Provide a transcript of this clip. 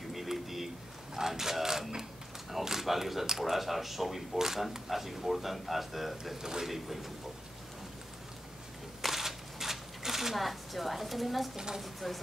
Humility, and all these values that for us are so important, as important as the way they play football. 福島市長、改めまして本日お